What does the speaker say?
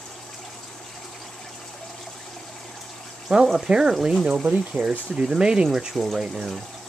Well, apparently nobody cares to do the mating ritual right now.